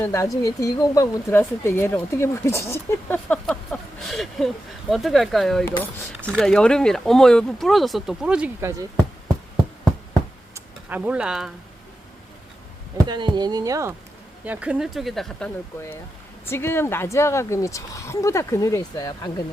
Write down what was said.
나중에 디공방문 들어왔을 때 얘를 어떻게 보여주지? 어떡할까요, 이거? 진짜 여름이라. 어머, 이거 부러졌어, 또. 부러지기까지. 아, 몰라. 일단은 얘는요, 그냥 그늘 쪽에다 갖다 놓을 거예요. 지금 나지아가금이 전부 다 그늘에 있어요. 반그늘.